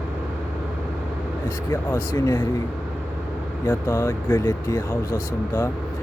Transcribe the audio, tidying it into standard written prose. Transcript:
Eski Asi Nehri yatağı göleti havzasında.